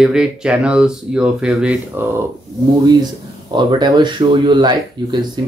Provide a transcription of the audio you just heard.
Favorite channels, your favorite movies, or whatever show you like, you can